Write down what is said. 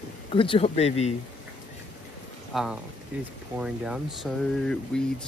Good job, baby. It is pouring down, so we